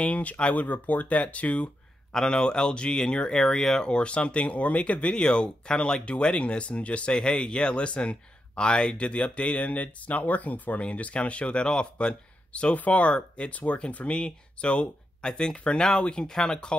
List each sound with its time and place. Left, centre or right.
0.0 s speech: left
2.1 s speech: centre
3.9 s speech: left
7.2 s speech: centre
12.7 s speech: left; by 16.7 s centre